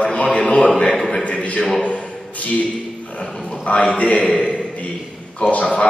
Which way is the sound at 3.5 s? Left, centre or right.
Left.